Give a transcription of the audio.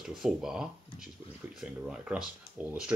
To a full bar, which is when you put your finger right across all the strings.